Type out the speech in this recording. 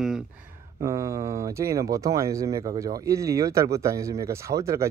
저희는 보통 아니습니까? 그죠? 1, 2월 달부터 아니습니까? 4월 달까지.